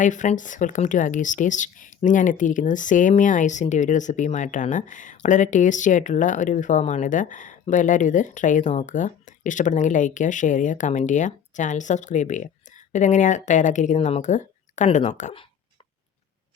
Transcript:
Hi friends, welcome to Agi's Taste. ഇന്ന് ഞാൻ എത്തിയിരിക്കുന്നത് സേമിയ ഐസിന്റെ ഒരു റെസിപ്പിയുമായിട്ടാണ്. വളരെ ടേസ്റ്റി ആയിട്ടുള്ള ഒരു വിഭവമാണിത്. അപ്പോൾ എല്ലാവരും ഇത് ട്രൈ ചെയ്ത് നോക്കുക. ഇഷ്ടപ്പെടുന്നെങ്കിൽ ലൈക്ക് ചെയ്യുക, ഷെയർ ചെയ്യുക, കമൻറ്റ് ചെയ്യുക, ചാനൽ സബ്സ്ക്രൈബ് ചെയ്യുക. ഇതെങ്ങനെയാണ് തയ്യാറാക്കിയിരിക്കുന്നത് നമുക്ക് കണ്ടു നോക്കാം.